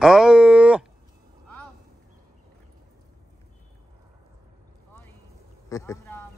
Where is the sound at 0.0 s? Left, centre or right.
Centre.